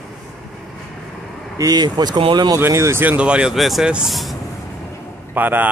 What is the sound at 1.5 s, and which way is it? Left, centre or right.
Speech, right.